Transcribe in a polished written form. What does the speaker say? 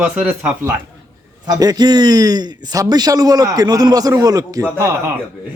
বছরের সাপ্লাই। এ কি 26 সাল উপলক্ষে, নতুন বছর উপলক্ষে? হ্যাঁ।